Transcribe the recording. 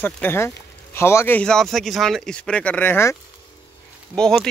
सकते हैं हवा के हिसाब से किसान स्प्रे कर रहे हैं। बहुत ही।